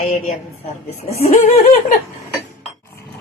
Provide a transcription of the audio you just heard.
Idea sir business.